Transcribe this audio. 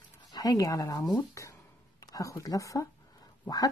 هاجي على العمود هاخد لفة.